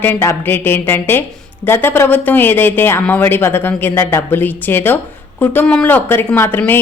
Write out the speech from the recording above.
Update ఏంటంటే, గత ప్రభుత్వం ఏదైతే అమ్మఒడి పథకం కింద డబ్బులు ఇచ్చేదో కుటుంబంలో ఒక్కరికి మాత్రమే.